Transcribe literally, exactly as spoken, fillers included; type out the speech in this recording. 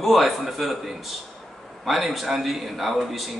Mabuhay from the Philippines. My name is Andy and I will be singing.